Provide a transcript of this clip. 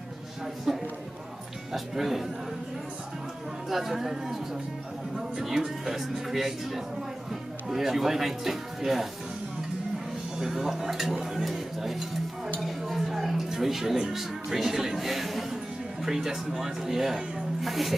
That's brilliant. Glad you're filming this because And you were the person that created it. Yeah, It's your painting. Yeah. I did a lot of that sort of thing in the day. 3 shillings. 3 shillings, yeah. Pre-decimalisation. Yeah. I think.